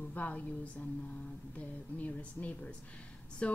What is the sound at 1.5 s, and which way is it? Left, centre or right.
A woman's voice, left.